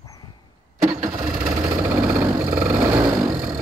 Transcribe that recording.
(no speech)